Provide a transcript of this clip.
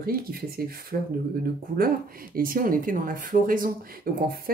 Qui fait ses fleurs de couleur. Et ici, on était dans la floraison. Donc en fait,